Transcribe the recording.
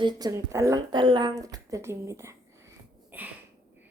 좀 딸랑딸랑 부탁드립니다.